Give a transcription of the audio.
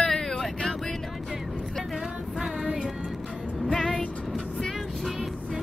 Going on the fire at night.